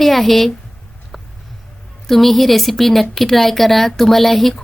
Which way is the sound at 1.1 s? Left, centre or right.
Centre.